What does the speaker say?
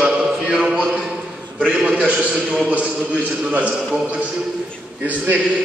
Цієї роботи. Приємно те, що сьогодні в області будується 12 комплексів. Із них